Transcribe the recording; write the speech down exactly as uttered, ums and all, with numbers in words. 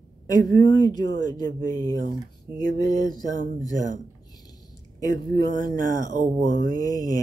If you enjoyed the video, give it a thumbs up. If you are not a warrior yet,